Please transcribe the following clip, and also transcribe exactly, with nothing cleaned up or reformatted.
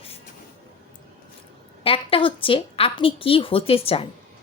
একটা হচ্ছে আপনি কি হতে চান।